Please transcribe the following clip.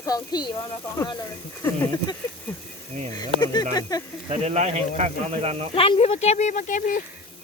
ของที่ว่ามาของเฮาเลย นี่แล้วน้องในรันใส่ได้ลายแห่งคักน้องในรันเนาะ รันพี่มาเก็บพี่มาเก็บพี่